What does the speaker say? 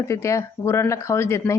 ते त्या गुरांना खाऊच देत नाही.